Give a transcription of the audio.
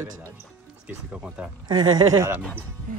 É verdade. Esqueci que é o contrário. Obrigado, amigo.